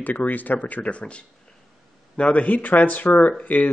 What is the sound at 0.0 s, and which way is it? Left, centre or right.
Speech, left.